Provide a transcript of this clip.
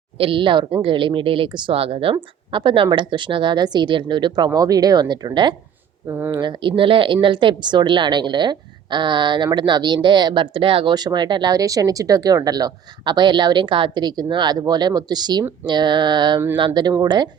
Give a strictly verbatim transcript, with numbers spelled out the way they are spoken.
എല്ലാവർക്കും കേളി മീഡിയയിലേക്ക് സ്വാഗതം. അപ്പം നമ്മുടെ കൃഷ്ണഗാഥ സീരിയലിന്റെ ഒരു പ്രൊമോ വീഡിയോ വന്നിട്ടുണ്ട്. ഇന്നലെ ഇന്നലത്തെ എപ്പിസോഡിലാണെങ്കിൽ നമ്മുടെ നവീന്റെ ബർത്ത്ഡേ ആഘോഷമായിട്ട് എല്ലാവരെയും ക്ഷണിച്ചിട്ടൊക്കെ ഉണ്ടല്ലോ. അപ്പോൾ എല്ലാവരെയും കാത്തിരിക്കുന്നു. അതുപോലെ മുത്തശ്ശിയും നന്ദനും കൂടെ.